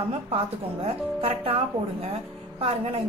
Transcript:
பார்த்துக்கோங்க, கரெக்டாக போடுங்க. பாருங்க, நான்.